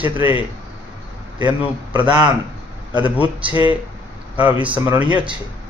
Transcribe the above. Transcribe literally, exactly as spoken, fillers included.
ક્ષેત્રે તેમનું પ્રદાન અદ્ભુત છે, અવિસ્મરણીય છે.